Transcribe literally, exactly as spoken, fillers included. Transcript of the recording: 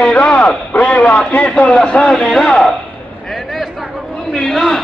Privatizan la sanidad. En esta comunidad.